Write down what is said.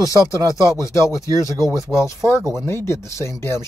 Was something I thought was dealt with years ago with Wells Fargo, and they did the same damn